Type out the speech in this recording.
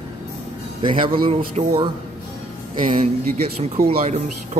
They have a little store and you get some cool items.